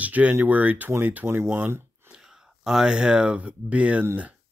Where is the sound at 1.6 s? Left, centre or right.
Right.